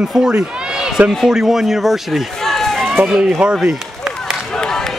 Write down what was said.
40, 741 University. Probably Harvey.